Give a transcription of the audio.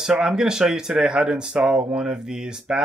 So I'm going to show you today how to install one of these